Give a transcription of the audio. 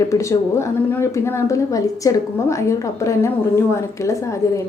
പിടിച്ചു പോകും. അന്ന് പിന്നെ നമ്മൾ വലിച്ചെടുക്കുമ്പം ഈ റബ്ബർ തന്നെ മുറിഞ്ഞു പോകാനൊക്കെയുള്ള സാധ്യതയുണ്ട്.